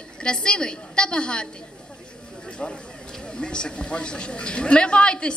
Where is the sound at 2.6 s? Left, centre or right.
Left.